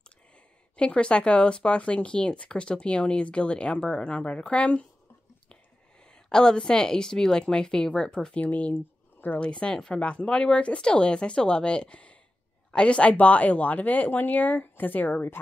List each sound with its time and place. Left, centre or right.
0.7 s speech: left
6.2 s speech: centre
8.4 s speech: left
8.7 s a sound: left
9.4 s speech: left
13.1 s speech: left